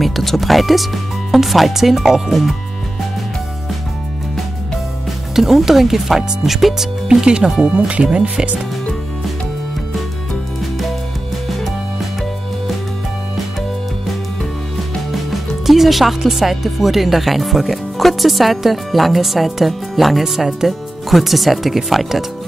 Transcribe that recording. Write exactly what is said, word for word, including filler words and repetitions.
Zentimeter zu breit ist und falze ihn auch um. Den unteren gefalzten Spitz biege ich nach oben und klebe ihn fest. Diese Schachtelseite wurde in der Reihenfolge kurze Seite, lange Seite, lange Seite, kurze Seite gefaltet.